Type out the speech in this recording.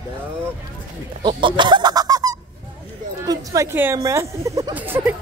No. Oh. Oops, my camera.